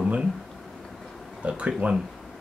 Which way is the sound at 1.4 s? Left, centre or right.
Right.